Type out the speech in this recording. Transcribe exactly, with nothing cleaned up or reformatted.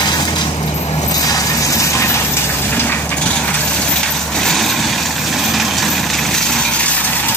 (no speech)